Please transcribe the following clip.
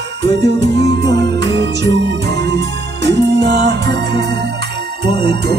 过著美好的将来，阮若在，我会。